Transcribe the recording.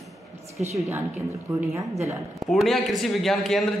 कृषि विज्ञान केंद्र पूर्णिया जलालपुर। पूर्णिया कृषि विज्ञान केंद्र।